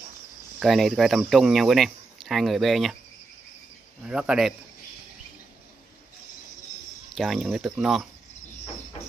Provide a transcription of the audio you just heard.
Cây này cây tầm trung nha quý anh em, hai người B nha. Rất là đẹp. Cho những cái tược non.